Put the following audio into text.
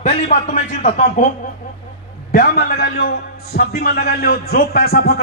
पहली बात तो मैं एक चीज बताता हूं आपको, ब्याह में लगा लो, शादी में लगा लो, जो पैसा।